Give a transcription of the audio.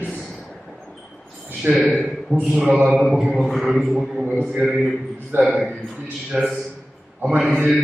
İşte bu sıralarda bugün oturuyoruz, bugün varız, yarın yokuz. Bizler de gelip geçeceğiz. Ama ileri